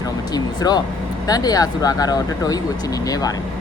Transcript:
ကျွန်တော်မထင်ဘူး။ဆိုတော့သန်း100ဆိုတာကတော့တော်တော်ကြီးကိုအခြေအနေနည်းပါတယ်။